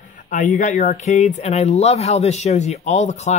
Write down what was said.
You got your arcades, and I love how this shows you all the